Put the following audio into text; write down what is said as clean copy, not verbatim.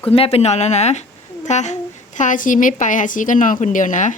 คุณแม่ไปนอนแล้วนะ ถ้าฮาชิไม่ไปฮาชิก็นอนคนเดียวนะ